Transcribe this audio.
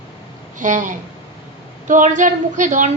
হ্যাঁ। দরজার মুখে।